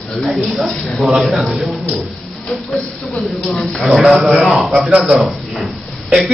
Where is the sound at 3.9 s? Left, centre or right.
Centre.